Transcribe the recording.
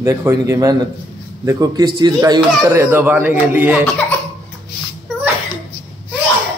देखो इनकी मेहनत, देखो किस चीज का यूज कर रहे हैं दबाने के लिए।